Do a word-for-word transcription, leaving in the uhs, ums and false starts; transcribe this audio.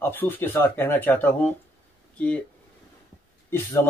अफसोस के साथ कहना चाहता हूँ कि इस ज़माने।